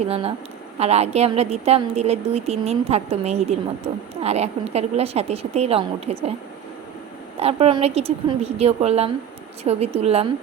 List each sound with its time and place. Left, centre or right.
0.1 s a woman's voice: right
7.3 s a woman's voice: right